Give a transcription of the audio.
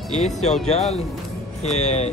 Esse é o Jali, que é